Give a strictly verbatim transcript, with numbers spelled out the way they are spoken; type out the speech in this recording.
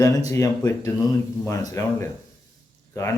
ചെയ്യാൻ പറ്റുന്നതെന്ന് എനിക്ക് മനസ്സിലാവണില്ല. കാരണം.